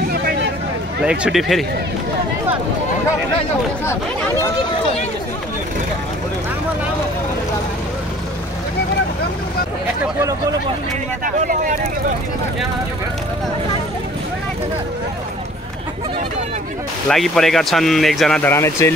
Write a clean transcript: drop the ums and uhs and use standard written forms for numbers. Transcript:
ल एकचोटि फेरि। लागि परेका छन् एकजना धराने चेली।